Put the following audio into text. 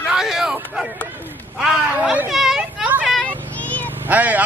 Not him. Okay. Hey,